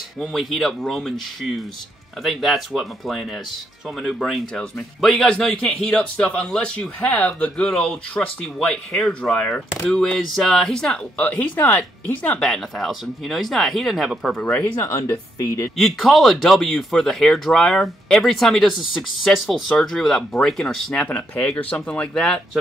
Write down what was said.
when we heat up Roman's shoes. I think that's what my plan is. That's what my new brain tells me. But you guys know you can't heat up stuff unless you have the good old trusty white hairdryer, who is, he's not batting 1,000. You know, he doesn't have a perfect record. He's not undefeated. You'd call a W for the hairdryer every time he does a successful surgery without breaking or snapping a peg or something like that. So